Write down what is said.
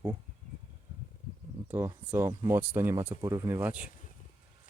To co moc, to nie ma co porównywać.